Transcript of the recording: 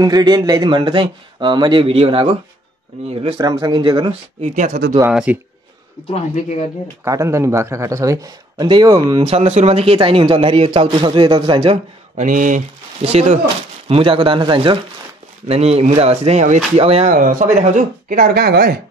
Ingredient ल्याइदिउँ भनेर चाहिँ मैले यो भिडियो बनाएको। अनि हेर्नुहोस्, राम्रोसँग इन्जोय गर्नुहोस्। ए त्यहाँ छ त त्यो हाँसी। यत्रो हाँसीले के गर्ने र? काट नि त नि, बाख्रा काट सबै। अनि त्यही हो, सबभन्दा सुरुमा चाहिँ के चाहिने हुन्छ भन्दाखेरि यो चाउचो साउचो यताउता चाहिन्छ। अनि यो सेतो मुजाको दाना चाहिन्छ। अनि मुजा भएपछि चाहिँ अब यति। अब यहाँ सबै देखाउँछु। केटाहरू कहाँ गए?